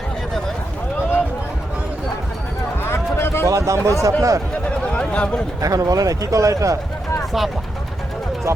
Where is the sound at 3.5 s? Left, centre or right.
Right.